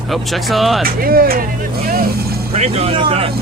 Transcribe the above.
Oh, check's on. Crank on it.